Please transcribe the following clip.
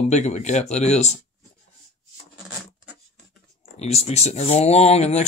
Big of a gap that is. You just be sitting there going along, and the next